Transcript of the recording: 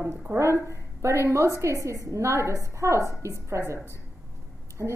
The Quran, but in most cases neither spouse is present. And